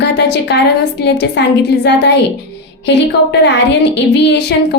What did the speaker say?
अपघाताचे कारण असल्याचे सांगितले जात आहे. Helicopter Aryan aviation.